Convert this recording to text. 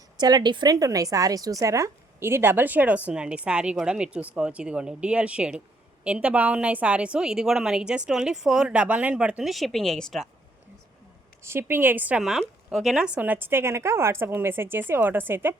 చాలా డిఫరెంట్ ఉన్నాయి శారీస్, చూసారా? ఇది డబల్ షేడ్ వస్తుందండి శారీ కూడా, మీరు చూసుకోవచ్చు. ఇదిగోండి, డ్యూయల్ షేడ్. ఎంత బాగున్నాయి శారీస్. ఇది కూడా మనకి జస్ట్ ఓన్లీ 499 పడుతుంది, shipping extra, shipping extra ma'am, ఓకేనా? సో నచ్చితే కనుక వాట్సాప్ మెసేజ్ చేసి ఆర్డర్స్ అయితే.